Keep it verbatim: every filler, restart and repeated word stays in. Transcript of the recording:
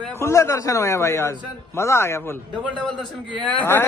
खुले दर्शन हुए हैं भाई आज, मजा आ गया full. Double double दर्शन किए हैं।